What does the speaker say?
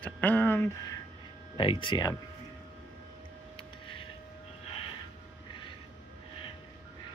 And ATM.